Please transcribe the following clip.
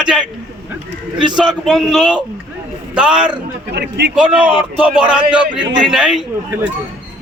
Budget কৃষক বন্ধু তার কোনো অর্থ বরাদ্দ বৃদ্ধি নেই।